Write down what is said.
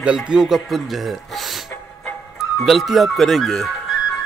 गलतियों का पुंज है। गलती आप करेंगे।